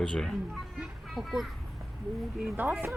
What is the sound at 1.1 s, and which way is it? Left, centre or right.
Speech, centre.